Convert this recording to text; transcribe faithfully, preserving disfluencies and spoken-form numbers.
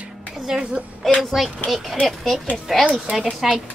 Because there's, it was like it couldn't fit just barely, so I decided.